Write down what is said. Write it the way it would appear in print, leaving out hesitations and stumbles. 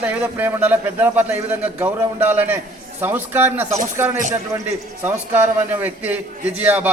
ఏ విధంగా ప్రేమ ఉండాలి, పెద్దల పట్ల ఏ విధంగా గౌరవం ఉండాలనే సంస్కారం నేర్పినటువంటి సంస్కారం అనే వ్యక్తి జిజియాబాయి.